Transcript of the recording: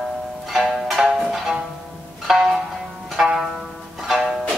(no speech)